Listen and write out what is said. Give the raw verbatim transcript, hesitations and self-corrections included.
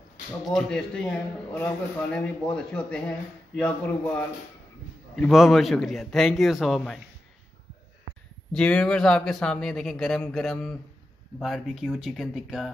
तो बहुत टेस्टी हैं और आपके खाने भी बहुत अच्छे होते हैं। या कुर्बान। बहुत बहुत शुक्रिया, thank you so much. Ji viewers, आपके सामने देखें गरम गरम बारबेक्यू चिकन टिक्का।